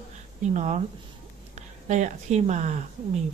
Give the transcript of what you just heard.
Nhưng nó đây ạ, khi mà mình.